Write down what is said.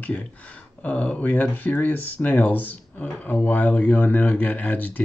Okay. We had Furious Snails a while ago, and now we've got Agitated.